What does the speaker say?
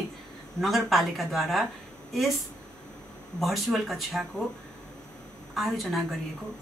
नगरपालिकाद्वारा yes virtual कक्षाको आयोजना गरिएको।